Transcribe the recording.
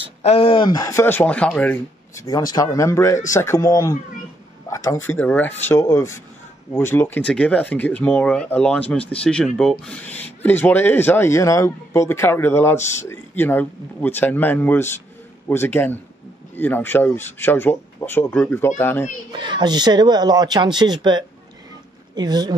First one, I can't really, to be honest, can't remember it. Second one, I don't think the ref sort of was looking to give it. I think it was more a linesman's decision, but it is what it is, eh? You know. But the character of the lads, you know, with 10 men was again, you know, shows what sort of group we've got down here. As you say, there weren't a lot of chances, but it was.